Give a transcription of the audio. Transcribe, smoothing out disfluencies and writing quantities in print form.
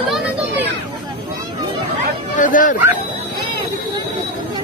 इधर।